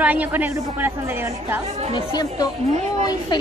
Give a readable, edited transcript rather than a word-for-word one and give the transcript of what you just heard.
Año con el grupo Corazón de León Scout. Me siento muy feliz.